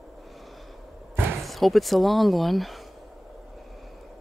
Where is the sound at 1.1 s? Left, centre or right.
Right.